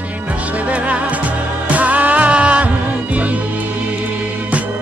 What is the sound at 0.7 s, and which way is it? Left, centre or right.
Music, right.